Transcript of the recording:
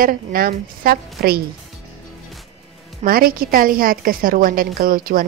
Nam Sapri. Mari kita lihat keseruan dan kelucuan.